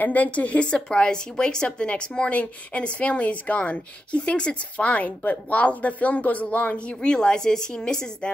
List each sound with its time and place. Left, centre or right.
0.0 s a woman's voice: left
7.0 s speech: centre